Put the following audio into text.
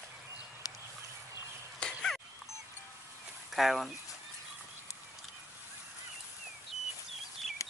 కాయ ఉంది.